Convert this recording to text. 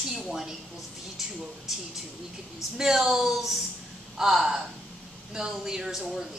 T1 equals V2 over T2. We could use mils, milliliters, or liters.